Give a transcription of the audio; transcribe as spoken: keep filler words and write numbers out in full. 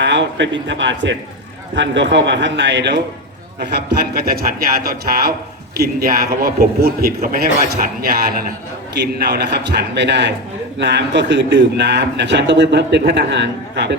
ไปบิณฑบาตเสร็จ ท่านก็เข้ามาข้างในแล้วนะครับ ท่านก็จะฉันยาตอนเช้า กินยาเขาว่าผมพูดผิดเขาไม่ให้ว่าฉันยานั่นนะกินเอานะครับ ฉันไม่ได้ น้ำก็คือดื่มน้ำนะครับ ฉันต้องเป็นเป็นพระทหาร ครับ เป็น